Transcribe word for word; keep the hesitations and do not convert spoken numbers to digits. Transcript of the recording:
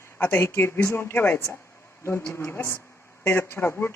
आता ही खीर भिजवून ठेवायचा दोन तीन दिवस, त्याच्यात थोडा गूळ.